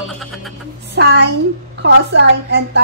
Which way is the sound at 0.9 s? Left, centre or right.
Right.